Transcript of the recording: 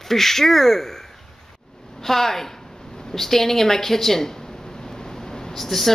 For sure. Hi, I'm standing in my kitchen. It's December.